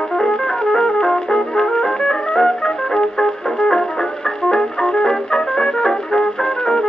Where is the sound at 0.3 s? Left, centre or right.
Left.